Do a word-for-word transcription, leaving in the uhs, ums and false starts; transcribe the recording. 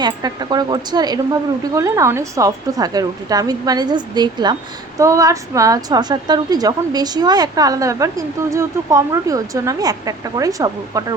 একটা একটা করে করছি। আর এরমভাবে রুটি করলে না অনেক সফটও থাকে রুটিটা, আমি মানে জাস্ট দেখলাম তো। আর ছ সাতটা রুটি যখন বেশি হয় একটা আলাদা ব্যাপার, কিন্তু যেহেতু কম রুটি ওর জন্য আমি একটা একটা করেই সব কটা।